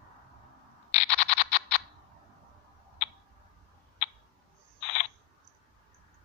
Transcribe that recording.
(no speech)